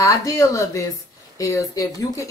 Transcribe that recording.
Idea of this is if you can